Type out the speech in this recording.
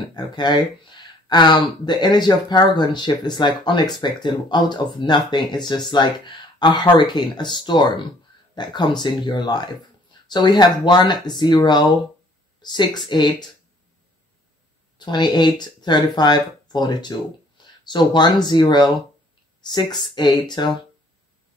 Okay. The energy of paragon shift is like unexpected, out of nothing. It's just like a hurricane, a storm that comes in your life. So we have 1, 0, 6, 8, 28, 35, 42. So 1, 0, 6, 8,